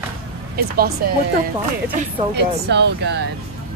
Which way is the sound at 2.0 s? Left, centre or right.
Right.